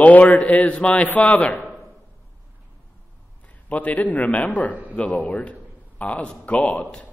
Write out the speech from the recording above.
Lord is my Father. But they didn't remember the Lord as God.